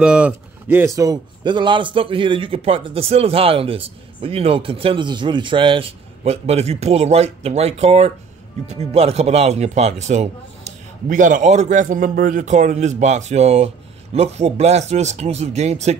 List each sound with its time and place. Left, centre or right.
0.0 s a man's voice: centre; by 16.0 s right